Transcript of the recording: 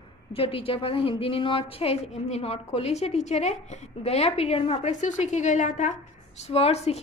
જો ટીચર પાસે હિન્દીની નોટ છે જ, એમની નોટ ખોલી છે ટીચરે. ગયા પીરિયડમાં આપણે શું શીખી ગયેલા હતા? સ્વર શીખી.